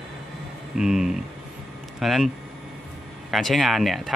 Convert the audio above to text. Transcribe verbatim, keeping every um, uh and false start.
อืม เพราะฉะนั้น การใช้งานเนี่ย